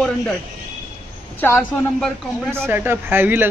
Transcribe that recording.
400 400 number component setup heavy लग।